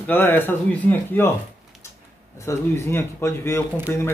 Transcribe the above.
Galera, essas luzinhas aqui, ó. Essas luzinhas aqui, pode ver, eu comprei no